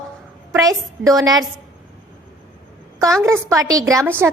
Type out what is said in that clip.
Press donors Congress party గ్రామశాఖ.